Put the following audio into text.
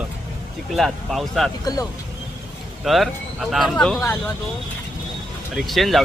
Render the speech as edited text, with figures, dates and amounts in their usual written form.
चिखलात, पावसात. चिकलो. तर आता आमचो आलो तो. रिक्षेन जाऊ.